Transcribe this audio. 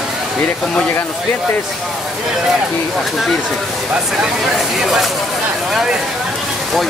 Mire cómo llegan los clientes aquí a surtirse. Pollo.